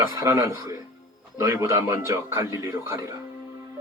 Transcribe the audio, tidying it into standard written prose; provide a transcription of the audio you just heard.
살아난 후에 너희보다 먼저 갈릴리로 가리라.